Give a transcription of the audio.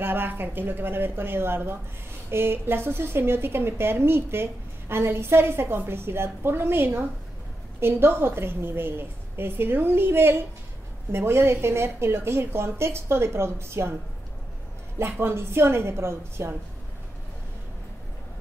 Trabajan, que es lo que van a ver con Eduardo, la sociosemiótica me permite analizar esa complejidad, por lo menos en dos o tres niveles. Es decir, en un nivel me voy a detener en lo que es el contexto de producción, las condiciones de producción.